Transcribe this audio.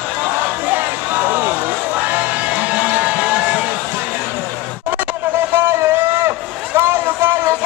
加油！加油！加油！